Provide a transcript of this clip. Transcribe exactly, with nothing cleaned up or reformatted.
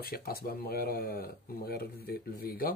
شي قصبه من غير من غير الفيغا.